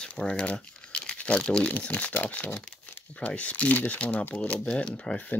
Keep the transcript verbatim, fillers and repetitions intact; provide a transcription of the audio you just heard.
Where I gotta start deleting some stuff, so we'll probably speed this one up a little bit and probably finish.